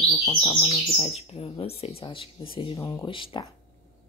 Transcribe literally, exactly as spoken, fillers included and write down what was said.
Eu vou contar uma novidade pra vocês, eu acho que vocês vão gostar.